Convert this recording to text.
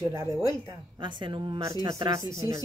De vuelta. Hacen un marcha atrás.